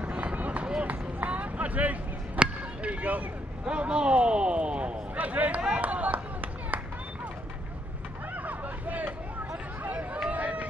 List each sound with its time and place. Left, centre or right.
0.0 s run: right
2.3 s a sound: right
3.7 s a sound: right
5.6 s run: right
8.4 s hubbub: right
9.8 s run: right